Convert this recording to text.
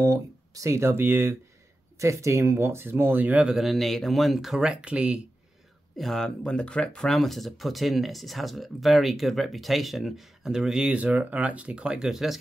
CW, 15 watts is more than you're ever going to need. And when the correct parameters are put in this, it has a very good reputation and the reviews are actually quite good. So let's